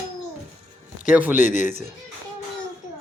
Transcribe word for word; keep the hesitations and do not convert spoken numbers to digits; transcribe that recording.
কে ফুলিয়ে দিয়েছে?